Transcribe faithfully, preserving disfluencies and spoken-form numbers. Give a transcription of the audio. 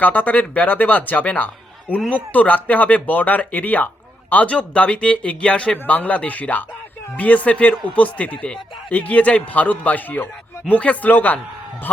কাটাতারের বেড়া দেওয়া যাবে না, উন্মুক্ত রাখতে হবে বর্ডার এরিয়া। আজব দাবিতে এগিয়ে আসে বাংলাদেশিরা। বিএসএফ এর উপস্থিতিতে এগিয়ে যায় ভারতবাসীও। মুখে স্লোগান।